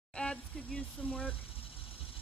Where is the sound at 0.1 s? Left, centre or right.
Centre.